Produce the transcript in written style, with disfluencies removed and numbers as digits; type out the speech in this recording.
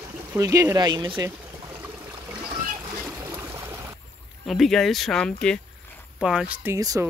Full गहराई में से। अभी गाइस शाम के 5:30 हो।